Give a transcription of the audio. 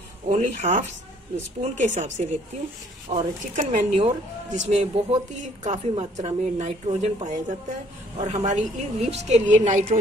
Only half spoon के हिसाब से लेती हूँ। और चिकन मैन्योर, जिसमें बहुत ही काफ़ी मात्रा में नाइट्रोजन पाया जाता है और हमारी इन लीव्स के लिए नाइट्रोजन।